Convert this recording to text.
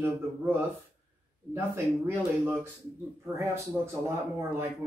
Of the roof, nothing really looks, perhaps looks a lot more like